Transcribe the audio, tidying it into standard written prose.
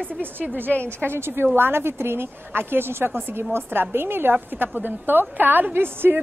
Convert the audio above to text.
Esse vestido, gente, que a gente viu lá na vitrine, aqui a gente vai conseguir mostrar bem melhor, porque tá podendo tocar o vestido.